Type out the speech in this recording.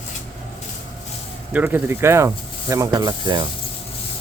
요렇게 드릴까요? 배만 갈랐어요.